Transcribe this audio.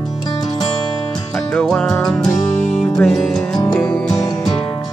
I know I'm leaving here.